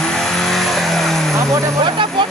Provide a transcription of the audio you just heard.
ആ പോട്ടെ പോട്ടെ.